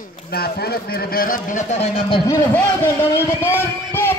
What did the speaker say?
Napulot ni Rivera, binato kay number 04. Gandang ikot.